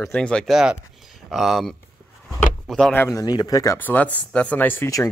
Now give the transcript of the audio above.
Or things like that, without having the need a pickup. So that's a nice feature.